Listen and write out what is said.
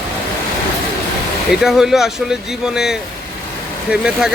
এটা হইলো আসলে জীবনে থেমে থাকা।